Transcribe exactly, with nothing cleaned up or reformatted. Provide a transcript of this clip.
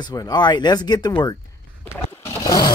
One. All right, let's get to work.